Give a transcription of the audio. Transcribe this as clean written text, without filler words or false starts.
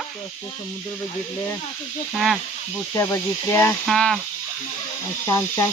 समुद्र बघितले. बोट्या बघितल्या. छान छान.